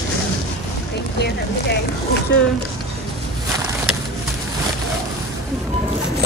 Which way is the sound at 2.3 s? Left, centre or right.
Left.